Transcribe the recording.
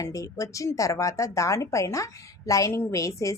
వచ్చిన తర్వాత దానిపైన లైనింగ్ వేసేసి.